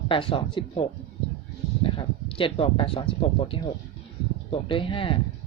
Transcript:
8 2 16นะครับ7บวก8 2 16บวกที่6บวกด้วย5